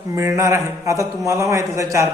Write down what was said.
मिळणार आहे. आता तुम्हाला माहितच आहे, चार.